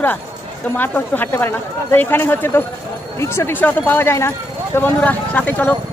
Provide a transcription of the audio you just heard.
তো মা তো একটু হাঁটতে পারে না, তো এখানে হচ্ছে তো রিক্সা টিক্সা অত পাওয়া যায় না। তো বন্ধুরা সাথে চলো।